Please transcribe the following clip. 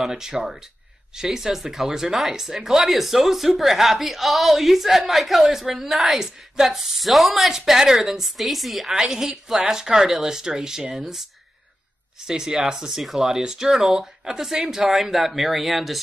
On a chart. Shay says the colors are nice, and Claudia is so super happy. Oh, he said my colors were nice. That's so much better than Stacy I hate flashcard illustrations. Stacy asks to see Claudia's journal at the same time that Marianne